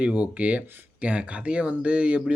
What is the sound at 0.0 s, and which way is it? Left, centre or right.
Speech, right.